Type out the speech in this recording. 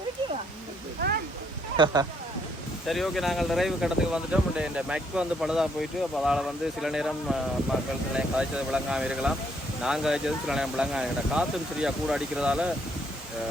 சரி, ஓகே, நாங்கள் நிறைவு கட்டத்துக்கு வந்துட்டோம். இந்த மெக் வந்து பழுதாக போயிட்டு, அப்போ அதால் வந்து சில நேரம் மக்கள் சில நேரம் கதைச்சது விளங்காமல் இருக்கலாம். நாங்கள் கதைச்சது சில நேரம் விளங்காமல் இருக்கலாம். காற்றும் சரியாக கூட அடிக்கிறதால.